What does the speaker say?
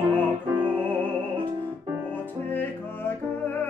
Abroad, or take a